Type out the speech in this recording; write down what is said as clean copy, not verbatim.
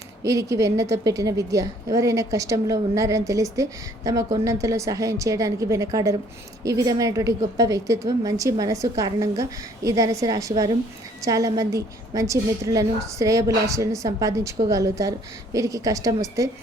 వీరికి వెన్నతో పెట్టిన విద్య. ఎవరైనా కష్టంలో ఉన్నారని తెలిస్తే తమకున్నంతలో సహాయం చేయడానికి వెనకాడరు. ఈ విధమైనటువంటి గొప్ప వ్యక్తిత్వం, మంచి మనసు కారణంగా ఈ ధనుసు రాశి వారు చాలామంది మంచి మిత్రులను, శ్రేయోభిలాషులను సంపాదించుకోగలుగుతారు. వీరికి కష్టం వస్తే.